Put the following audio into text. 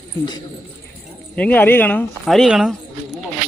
எங்கே அரிய காணோம், அரிய காணோம்.